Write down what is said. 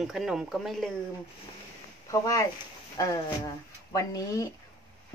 ขนมก็ไม่ลืม เพราะว่า วันนี้